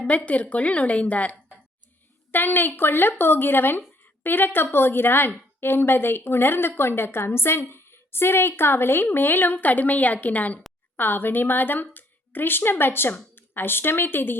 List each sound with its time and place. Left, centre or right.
0.0 s a woman's voice: left
2.3 s a woman's voice: left